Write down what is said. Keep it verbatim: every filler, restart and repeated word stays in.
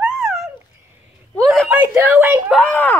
What am I doing wrong?